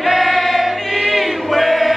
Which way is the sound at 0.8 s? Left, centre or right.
Centre.